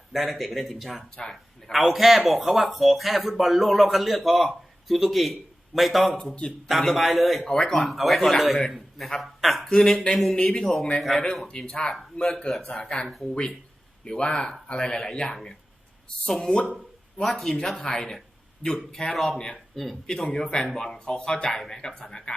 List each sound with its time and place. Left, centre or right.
0.1 s speech: centre
1.1 s speech: centre
1.8 s a man's voice: centre
9.6 s speech: centre
14.2 s speech: centre
16.6 s speech: centre
19.1 s speech: centre
20.1 s speech: centre